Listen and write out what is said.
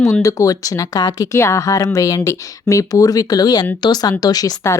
ముందుకు వచ్చిన కాకికి ఆహారం వేయండి. మీ పూర్వీకులు ఎంతో సంతోషిస్తారు.